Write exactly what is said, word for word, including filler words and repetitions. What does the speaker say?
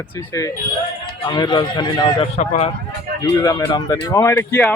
সেই আমের রাজধানী নওগাঁর সাপাহার, হিউজ আমের আমদানি। মামা, এটা কি আম?